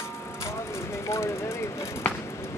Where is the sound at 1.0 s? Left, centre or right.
Left.